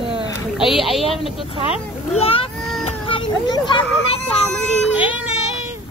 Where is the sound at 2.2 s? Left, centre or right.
Centre.